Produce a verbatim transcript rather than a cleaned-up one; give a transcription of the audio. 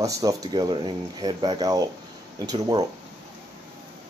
My stuff together and head back out into the world.